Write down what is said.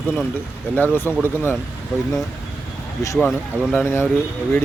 കൊടുക്കുന്നുണ്ട്, എല്ലാ ദിവസവും കൊടുക്കുന്നതാണ്. അപ്പോൾ ഇന്ന് വിഷുവാണ്, അതുകൊണ്ടാണ് ഞാൻ ഒരു വീഡിയോ.